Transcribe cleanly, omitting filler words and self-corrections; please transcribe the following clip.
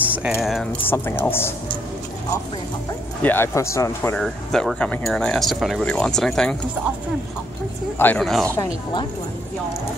And something else. Off-brand Pop-Tarts? Yeah, I posted on Twitter that we're coming here and I asked if anybody wants anything. There's off-brand Pop-Tarts here? I don't know. Shiny black ones, y'all.